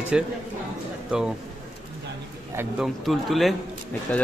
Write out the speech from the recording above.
তো একদম তুলতুলে দেখতে।